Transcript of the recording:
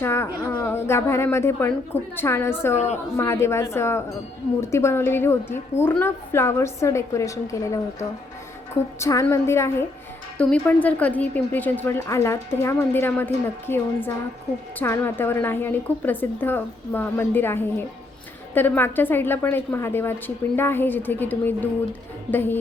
गाभाऱ्यामध्ये पण खूप छान असं महादेवाचं मूर्ती बनवलेली होती. पूर्ण फ्लावर्सचं डेकोरेशन केलेलं होतं. खूप छान मंदिर आहे. तुम्ही पण जर कधी पिंपरी चिंचवडला आलात तर या मंदिरामध्ये नक्की येऊन जा. खूप छान वातावरण आहे आणि खूप प्रसिद्ध मंदिर आहे हे. तर मागच्या साईडला पण एक महादेवाची पिंड आहे, जिथे की तुम्ही दूध, दही.